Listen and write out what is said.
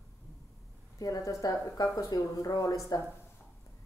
Vielä tuosta kakkosviulun roolista.